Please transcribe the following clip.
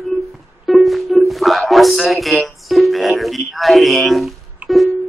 5 more seconds. You better be hiding.